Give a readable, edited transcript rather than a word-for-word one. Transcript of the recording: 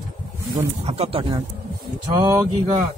이건 아깝다 그냥. 저기가.